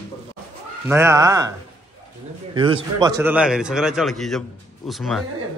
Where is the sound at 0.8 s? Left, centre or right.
Centre.